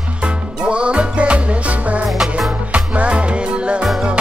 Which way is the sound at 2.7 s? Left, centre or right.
Right.